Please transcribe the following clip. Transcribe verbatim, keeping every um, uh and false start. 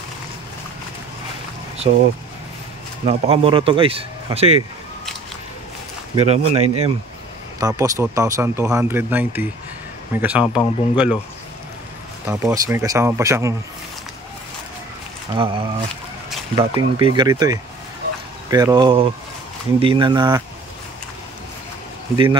So napakamura to guys, kasi bira mo nine M tapos two thousand two hundred ninety, may kasama pang bungalow, tapos may kasama pa siyang uh, dating figure ito eh, pero hindi na na hindi na.